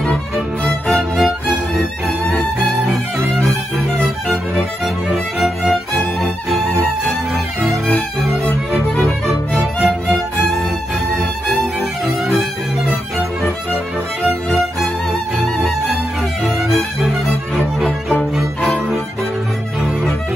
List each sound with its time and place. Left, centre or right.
0.8 s music: centre
4.6 s music: centre
9.8 s music: centre
16.4 s music: centre
18.3 s music: centre